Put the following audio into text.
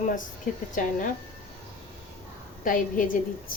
মাছ খেতে চায় না, তাই ভেজে দিচ্ছি।